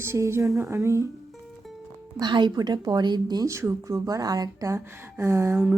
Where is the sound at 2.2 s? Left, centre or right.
Right.